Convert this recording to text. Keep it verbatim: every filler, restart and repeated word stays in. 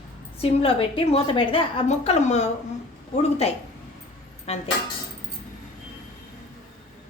సిమ్లో పెట్టి మూత పెడితే ఆ ముక్కలు ఉడుకుతాయి, అంతే.